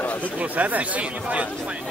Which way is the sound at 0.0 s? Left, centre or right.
Left.